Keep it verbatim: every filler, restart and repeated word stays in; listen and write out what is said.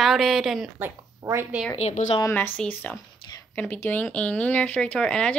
Crowded and like right there, it was all messy. So we're gonna be doing a new nursery tour, and I just